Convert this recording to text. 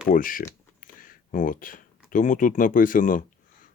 Польщі. От. Тому тут написано.